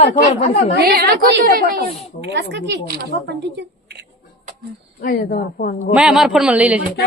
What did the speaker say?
ખબર પડશે. અહીંયા તમારો ફોન. મેં મારા ફોનમાં લઈ લેજે.